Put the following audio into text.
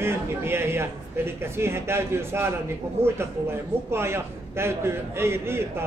Myyntimiehiä, eli siihen täytyy saada niin kuin muita tulee mukaan ja täytyy, ei riitaa.